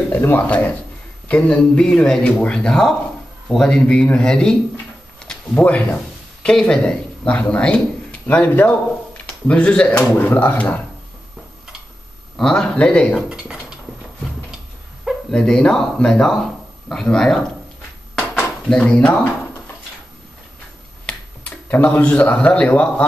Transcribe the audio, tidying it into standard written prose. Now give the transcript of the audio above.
المعطيات. كنبينوا هذه بوحدها وغادي نبينوا هذه بوحدها. كيف ذلك؟ لاحظوا معي، غنبداو بالجزء الأول بالاخضر. لدينا ماذا؟ لاحظوا معايا، لدينا كناخذ الجزء الأخضر اللي هو.